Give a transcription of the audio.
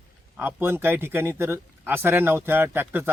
आपण काही ठिकाणी तर आसाऱ्या नव्हत्या, ट्रॅक्टर.